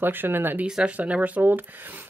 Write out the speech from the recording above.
Collection and that D-stash that never sold.